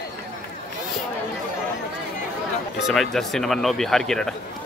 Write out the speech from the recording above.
इस समय Jersey number 9 Bihar की रेडर।